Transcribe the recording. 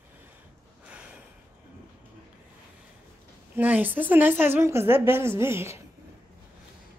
Nice. This is a nice size room because that bed is big.